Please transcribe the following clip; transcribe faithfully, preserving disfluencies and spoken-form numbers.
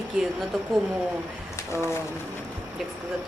На такому, е, як сказати,